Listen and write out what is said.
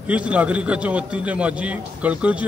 हीच नागरिकाच्या वतीने माझी कळकळीची.